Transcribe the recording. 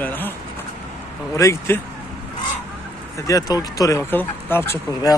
Yani. Ha. Oraya gitti. Diğer tavuk gitti oraya bakalım. Ne yapacak orada? Beyaz.